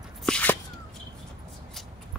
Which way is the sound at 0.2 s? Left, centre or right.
Centre.